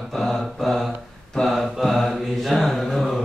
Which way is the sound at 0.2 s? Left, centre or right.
Centre.